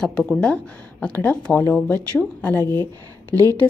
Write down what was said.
తప్పకుండా అక్కడ ఫాలో అవ్వచ్చు. అలాగే లేటెస్ట్.